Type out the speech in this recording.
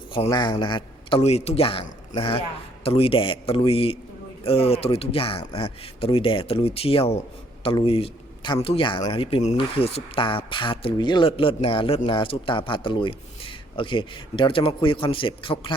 ของนางนะคะตะลุยทุกอย่างนะฮะตะลุยแดกตะลุย เออตะลุยทุกอย่างนะฮะตะลุยแดกตะลุยเที่ยวตะลุยทำทุกอย่างนะครับพี่ปริมนี่คือซุปตาพาตะลุยเลิศเลิศนาเลิศนาซุปตาพาตะลุย โอเค เดี๋ยวเราจะมาคุยคอนเซปต์ค